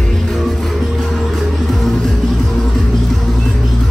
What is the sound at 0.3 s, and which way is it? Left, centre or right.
Music, centre.